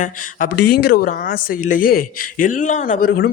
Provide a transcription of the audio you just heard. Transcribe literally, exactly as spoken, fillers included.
அப்படிங்கிற ஒரு ஆசையிலேயே எல்லா நபர்களும்.